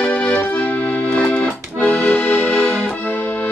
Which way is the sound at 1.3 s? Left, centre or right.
Left.